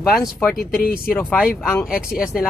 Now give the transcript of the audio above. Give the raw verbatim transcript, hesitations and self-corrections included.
Advance forty-three zero five, ang X C S nila.